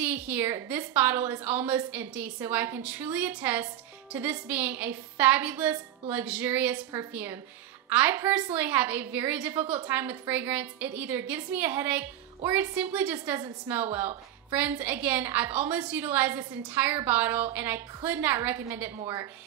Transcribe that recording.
See here, this bottle is almost empty, so I can truly attest to this being a fabulous, luxurious perfume. I personally have a very difficult time with fragrance. It either gives me a headache or it simply just doesn't smell well. Friends, again, I've almost utilized this entire bottle and I could not recommend it more.